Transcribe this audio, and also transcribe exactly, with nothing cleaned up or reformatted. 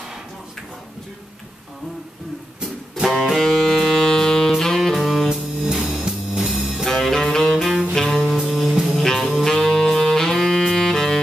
One, two, one, two.